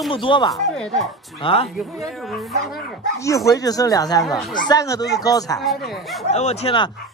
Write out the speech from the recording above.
不多吧？对对。啊？一回就是两三个。一回就生两三个，三个都是高产。哎对。哎我天哪！